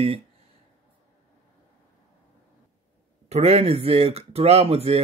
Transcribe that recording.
Tureni ze turamu ze.